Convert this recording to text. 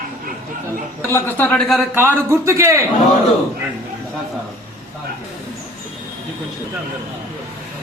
కృష్ణారెడ్డి గారి కారు గుర్తుకే.